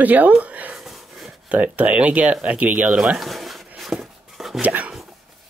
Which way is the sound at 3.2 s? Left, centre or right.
Centre.